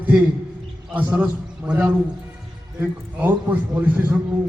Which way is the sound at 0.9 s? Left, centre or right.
Centre.